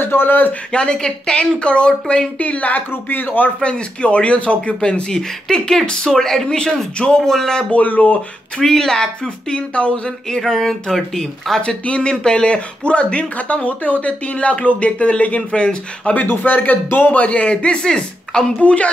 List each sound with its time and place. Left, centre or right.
0.0 s speech: left
0.7 s speech: left
2.3 s speech: left
2.9 s speech: left
3.6 s speech: left
7.2 s speech: centre
7.7 s speech: left
8.7 s speech: centre
9.6 s speech: left
10.4 s speech: centre
11.6 s speech: left
16.3 s speech: left
17.1 s speech: left; by 18.5 s centre
18.6 s speech: left